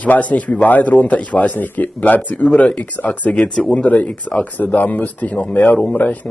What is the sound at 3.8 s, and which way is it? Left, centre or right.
Speech, left.